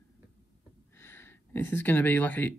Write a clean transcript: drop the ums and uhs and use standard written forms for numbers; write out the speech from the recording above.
This is going to be like a